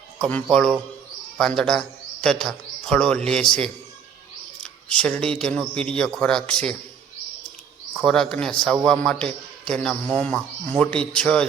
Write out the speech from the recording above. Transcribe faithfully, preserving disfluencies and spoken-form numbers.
કંપળો, પાંદડાં તથા ફળો લે છે. શેરડી તેનો પ્રિય ખોરાક છે. ખોરાકને ચાવવા માટે તેના મોંમાં મોટી છ.